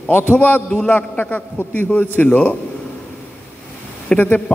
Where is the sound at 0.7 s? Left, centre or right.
Left.